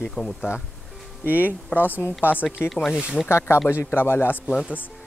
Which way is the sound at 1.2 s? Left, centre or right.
Right.